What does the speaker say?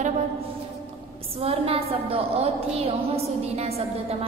બરાબર? સ્વરના શબ્દો અ થી અહ સુધીના શબ્દો તમારે.